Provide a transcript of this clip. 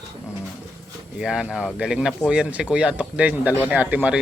Yan, oh, galing na po yan si Kuya Atok din. Dalawa ni Ate Marie.